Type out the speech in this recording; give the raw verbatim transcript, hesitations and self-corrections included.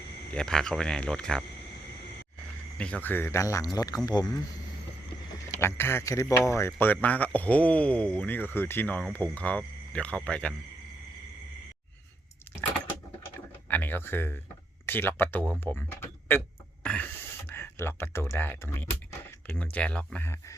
เดี๋ยวพาเข้าไปในรถครับ นี่ก็คือด้านหลังรถของผม หลังคาแคดดี้บอย เปิดมาก็ โอ้โห นี่ก็คือที่นอนของผมครับ เดี๋ยวเข้าไปกัน อันนี้ก็คือที่ล็อกประตูของผมอึ๊บ ล็อกประตูได้ตรงนี้ เป็นกุญแจล็อกนะฮะ